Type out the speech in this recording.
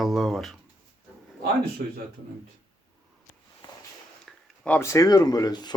Allah var. Aynı soy zaten Ümit. Abi seviyorum böyle.